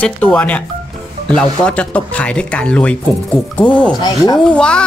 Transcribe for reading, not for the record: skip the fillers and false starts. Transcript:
เซ็ตตัวเนี่ย เราก็จะตบท้ายด้วยการโรยผงโกโก้ ใช่ครับ ว้า